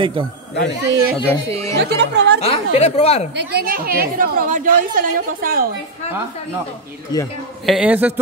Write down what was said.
Dale. Sí, es que sí. Yo quiero probar. Ah, ¿quieres probar? ¿De quién es? Yo quiero probar. Yo hice el año pasado. Ah, no. Yeah. Ese es tu.